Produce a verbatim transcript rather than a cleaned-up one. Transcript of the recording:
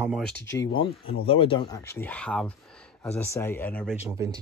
Homage to G one, and although I don't actually have, as I say, an original vintage